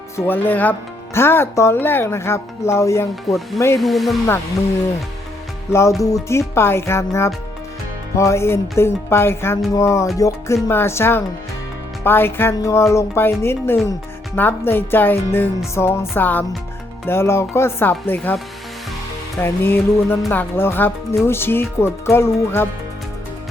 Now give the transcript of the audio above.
สวนเลยครับ ถ้าตอนแรกนะครับ เรายังกดไม่รู้น้ำหนักมือ เราดูที่ปลายคันครับ พอเอ็นตึงปลายคันงอยกขึ้นมาชั่ง ปลายคันงอลงไปนิดหนึ่งนับในใจ 1 2 3 แล้วเราก็สับเลยครับ แต่นี้รู้น้ำหนักแล้วครับ นิ้วชี้กดก็รู้ครับ